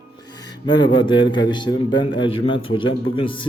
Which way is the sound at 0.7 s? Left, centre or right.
Centre.